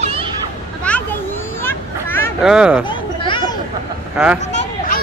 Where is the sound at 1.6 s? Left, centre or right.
Centre.